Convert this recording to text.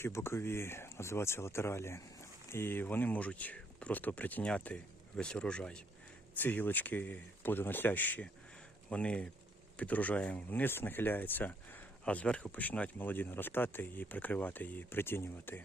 Бокові називаються латералі, і вони можуть просто притіняти весь урожай. Ці гілочки плодоносящі, вони під урожаєм вниз нахиляються, а зверху починають молоді наростати і прикривати її, притінювати.